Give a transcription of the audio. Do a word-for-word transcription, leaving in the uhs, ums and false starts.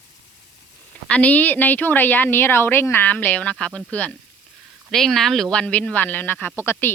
อันนี้ในช่วงระยะนี้เราเร่งน้ำแล้วนะคะเพื่อนๆ เร่งน้ำหรือวันเว้นวันแล้วนะคะ ปกติ